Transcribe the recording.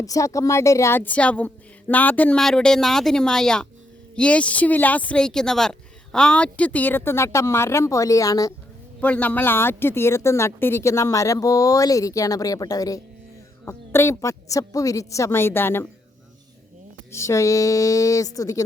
രാജാക്കന്മാരുടെ രാജാവും നാഥന്മാരുടെ നാഥനുമായ യേശുവിൽ ആശ്രയിക്കുന്നവർ ആറ്റു തീരത്ത് നട്ട മരം പോലെയാണ്. ഇപ്പോൾ നമ്മൾ ആറ്റു തീരത്ത് നട്ടിരിക്കുന്ന മരം പോലെ ഇരിക്കുകയാണ് പ്രിയപ്പെട്ടവരെ. അത്രയും പച്ചപ്പ് വിരിച്ച മൈതാനം. ഈശോയെ സ്തുതിക്കുന്നു.